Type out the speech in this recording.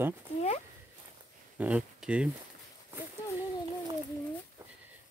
Yeah. Okay.